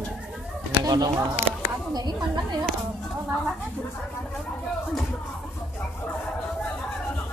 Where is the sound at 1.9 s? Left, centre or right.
Right.